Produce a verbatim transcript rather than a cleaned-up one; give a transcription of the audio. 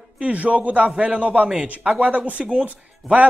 E jogo da velha novamente. Aguarda alguns segundos, vai.